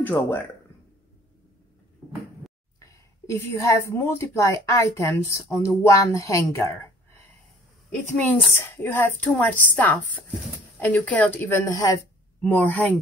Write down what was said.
Drawer. If you have multiple items on one hanger, it means you have too much stuff and you cannot even have more hangers.